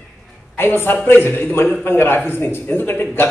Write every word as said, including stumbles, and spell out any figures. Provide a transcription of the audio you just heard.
I was surprised ఇది మణిరత్నం గారి office నుంచి, ఎందుకంటే గత.